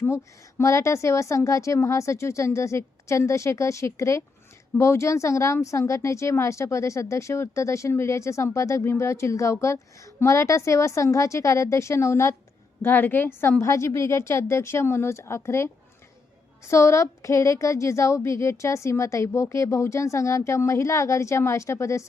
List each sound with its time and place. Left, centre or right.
0.6 s speech: left
12.8 s a woman's voice: left
13.7 s speech: left